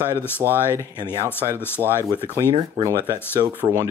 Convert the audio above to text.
Side of the slide and the outside of the slide with the cleaner. We're going to let that soak for 1 to